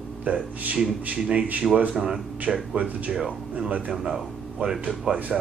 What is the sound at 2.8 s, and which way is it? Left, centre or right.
Speech, right.